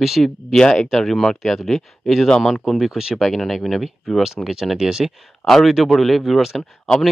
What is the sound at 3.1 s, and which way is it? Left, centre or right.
Speech, centre.